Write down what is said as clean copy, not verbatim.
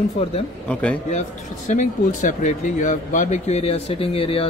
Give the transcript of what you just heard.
For them. Okay. You have swimming pool separately. You have barbecue area, sitting area.